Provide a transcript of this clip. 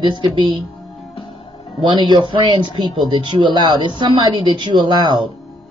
This could be one of your friends' people that you allowed. It's somebody that you allowed.